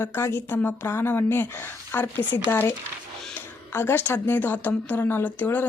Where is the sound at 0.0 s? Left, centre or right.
Left.